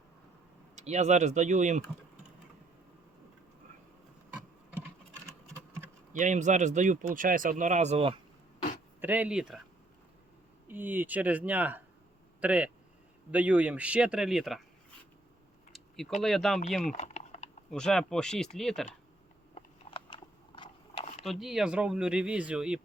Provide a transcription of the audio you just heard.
Я їм зараз даю, виходить, одноразово 3 літра. І через дня 3 даю їм ще 3 літра. І коли я дам їм вже по 6 літр, тоді я зроблю ревізію і.